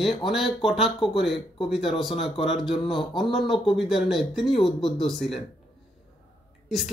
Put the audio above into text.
অনেক কটাক্ষ করে কবিতা রচনা করার জন্য অন্যান্য কবিতার ন্যায় তিনি উদ্বুদ্ধ ছিলেন।